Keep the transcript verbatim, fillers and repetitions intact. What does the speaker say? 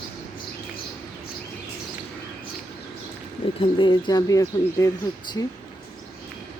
এখান দিয়ে যে আমি এখন বের হচ্ছি।